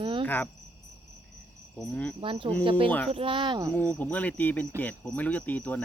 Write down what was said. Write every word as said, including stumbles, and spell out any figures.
ม ครับ ผม วันศุกร์จะเป็นชุดล่าง งูผมก็เลยตีเป็นเจ็ดผมไม่รู้จะตีตัวไหน